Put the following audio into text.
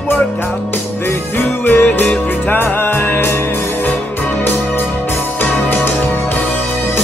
Workout, they do it every time.